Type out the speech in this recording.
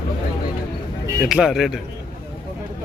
ఎట్లా రేటు?